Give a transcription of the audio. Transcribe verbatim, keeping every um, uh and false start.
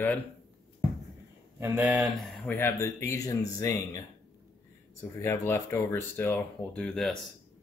Good. And then we have the Asian Zing. So if we have leftovers still, we'll do this.